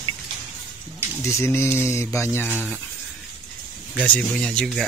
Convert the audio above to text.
Di sini banyak gazebo-nya juga.